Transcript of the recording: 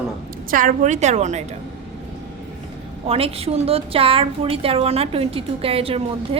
4 ভরি 13 আনা। এটা অনেক সুন্দর, 4 ভরি 13 আনা, 22 ক্যারেটের মধ্যে।